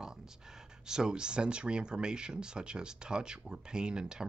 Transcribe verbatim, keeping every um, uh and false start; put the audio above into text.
So sensory information such as touch or pain and temperature.